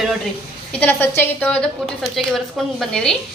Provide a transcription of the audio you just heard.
ನೋಡ್ರಿ, ಇದನ್ನ ಸ್ವಚ್ಛಾಗಿ ತೊಳೆದು ಪೂರ್ತಿ ಸ್ವಚ್ಛಾಗಿ ಒರೆಸ್ಕೊಂಡು ಬಂದೇವ್ರಿ.